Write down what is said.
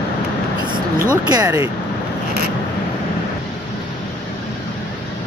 Just look at it.